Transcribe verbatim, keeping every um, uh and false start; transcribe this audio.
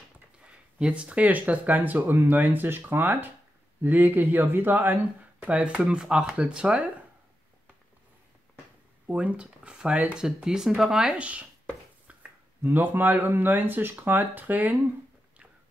Jetzt drehe ich das Ganze um neunzig Grad, lege hier wieder an bei fünf Achtel Zoll und falze diesen Bereich. Nochmal um neunzig Grad drehen.